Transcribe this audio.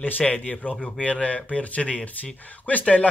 Le sedie proprio per sedersi. Questa è la